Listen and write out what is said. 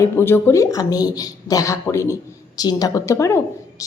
পুজো করি, আমি দেখা করিনি। চিন্তা করতে পারো?